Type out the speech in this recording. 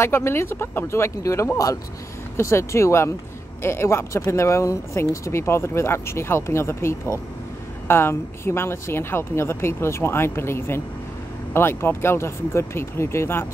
I've got millions of pounds, so I can do what I want. Because they're too wrapped up in their own things to be bothered with actually helping other people. Humanity and helping other people is what I believe in. I like Bob Geldof and good people who do that.